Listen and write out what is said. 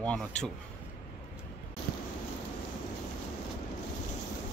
1 or 2.